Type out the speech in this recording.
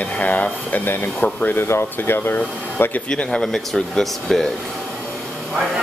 In half and then incorporate it all together. Like if you didn't have a mixer this big.